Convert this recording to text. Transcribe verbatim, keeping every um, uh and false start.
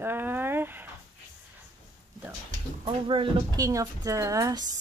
Are the overlooking of the.